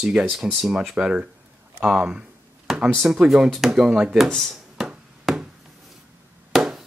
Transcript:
So you guys can see much better. I'm simply going to be going like this.